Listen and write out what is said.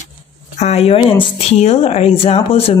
Iron and steel are examples of